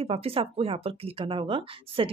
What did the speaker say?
वापस आपको यहाँ पर क्लिक करना होगा सेटिंग।